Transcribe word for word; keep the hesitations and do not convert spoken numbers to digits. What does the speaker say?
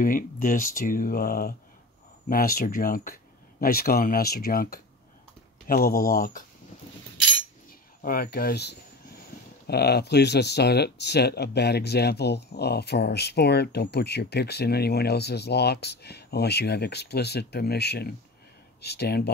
This to uh, Master Junk. Nice going, Master Junk. Hell of a lock. All right, guys. Uh, please let's not set a bad example uh, for our sport. Don't put your picks in anyone else's locks unless you have explicit permission. Stand by.